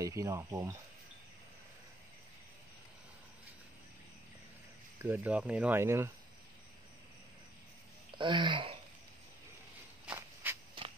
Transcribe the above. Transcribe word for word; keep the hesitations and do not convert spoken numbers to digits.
พี่น้องผม เกิดดอกหน่อยๆนึง